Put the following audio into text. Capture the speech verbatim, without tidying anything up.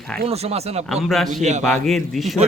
খায়। কোনো সময় আছে না আমরা সেই বাঘের দৃশ্য।